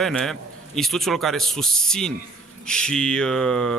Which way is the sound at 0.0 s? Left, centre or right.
Centre.